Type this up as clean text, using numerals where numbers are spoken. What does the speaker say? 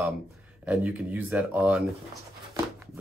And you can use that on